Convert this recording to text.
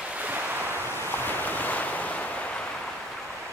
(no speech)